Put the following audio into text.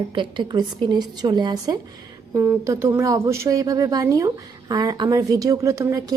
একটা ক্রিসপিনেস চলে আসে। তো তোমরা অবশ্যই এইভাবে বানিও। আর আমার ভিডিওগুলো তোমরা কে